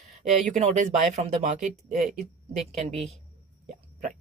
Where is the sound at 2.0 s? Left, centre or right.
Centre.